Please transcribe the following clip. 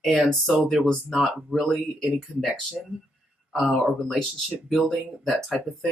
And so there was not really any connection or relationship building, that type of thing.